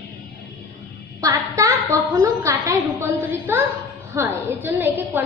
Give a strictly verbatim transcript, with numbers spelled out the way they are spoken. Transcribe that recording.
পাতা কখনো কাঁটায় রূপান্তরিত হয়, এজন্য একে।